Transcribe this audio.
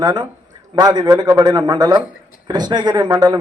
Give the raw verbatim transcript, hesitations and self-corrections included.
మాది వెనుకబడిన మండలం కృష్ణగిరి మండలం.